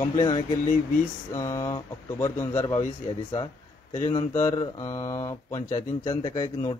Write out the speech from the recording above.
Complain हांवें केल्ली 20 October 2022 ह्या दिसा. तेजे नंतर पंचायतीनच्यान ताका एक नोटीस.